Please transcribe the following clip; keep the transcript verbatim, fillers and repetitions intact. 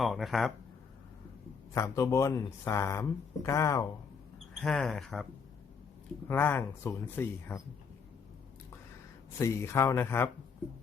ออกนะครับ สามตัวบนสามเก้า ห้าครับ ล่างศูนย์สี่ครับ สี่เข้านะครับ